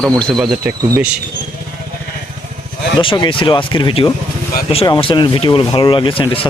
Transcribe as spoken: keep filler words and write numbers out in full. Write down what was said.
মরিচের বাজারটা একটু বেশি। দর্শক, এই ছিল আজকের ভিডিও। দর্শক, আমার চ্যানেলের ভিডিওগুলো ভালো লাগলে চ্যানেলটি।